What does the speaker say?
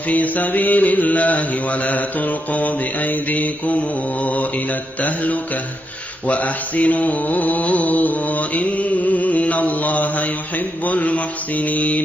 في سبيل الله ولا تلقوا بأيديكم إلى التهلكة وأحسنوا إن الله يحب المحسنين.